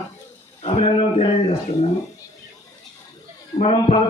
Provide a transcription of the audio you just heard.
అభినందనలు తెలియజేస్తున్నాను. మనం.